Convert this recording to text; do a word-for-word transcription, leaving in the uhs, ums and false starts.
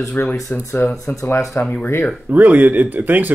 Really since uh, since the last time you were here? Really, it, it, things have.